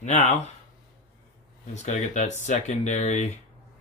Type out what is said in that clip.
Now, I just got to get that secondary